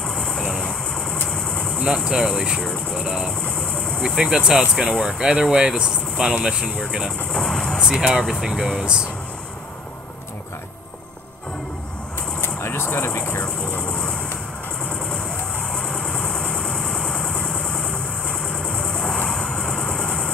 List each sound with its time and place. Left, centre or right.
0.0 s vehicle: centre
1.3 s engine: centre
2.0 s speech: centre
3.5 s vehicle: centre
4.0 s speech: centre
7.3 s vehicle: centre
7.8 s speech: centre
12.4 s vehicle: left
15.7 s vehicle: centre